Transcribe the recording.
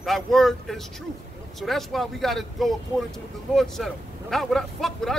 Thy word is truth. So that's why we got to go according to what the Lord said. Not what I fuck what I